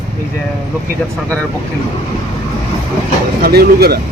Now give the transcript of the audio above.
এই যে লক্ষ্মীদেব সরকারের পক্ষের লোক। স্থানীয় লোকেরা?